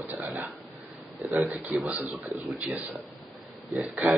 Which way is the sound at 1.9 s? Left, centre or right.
Centre.